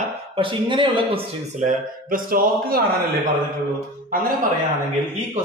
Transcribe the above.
പക്ഷെ ഇങ്ങനെയുള്ള ക്വസ്റ്റ്യൻസിൽ ഇപ്പൊ സ്റ്റോക്ക് കാണാനല്ലേ പറഞ്ഞിട്ടുള്ളൂ. അങ്ങനെ പറയുകയാണെങ്കിൽ ഈ